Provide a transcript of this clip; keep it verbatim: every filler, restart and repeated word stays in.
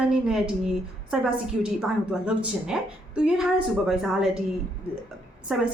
Learning နဲ့ဒီ cyber security အပိုင်းကိုသူကလုပ်ချင်တယ်သူရွေးထားတဲ့ supervisor ကလည်းဒီ cyber.